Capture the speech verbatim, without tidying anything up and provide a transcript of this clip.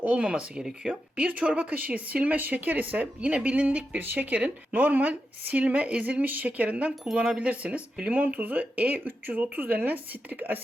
Olmaması gerekiyor. Bir çorba kaşığı silme şeker ise yine bilindik bir şekerin normal silme ezilmiş şekerinden kullanabilirsiniz. Limon tuzu E üç yüz otuz denilen sitrik asit.